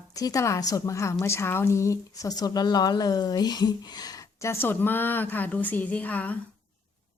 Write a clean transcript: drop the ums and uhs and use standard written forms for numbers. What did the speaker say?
ที่ตลาดสดมาค่ะ เมื่อเช้านี้สดๆร้อนๆเลย จะสดมากค่ะ ดูสีสิคะ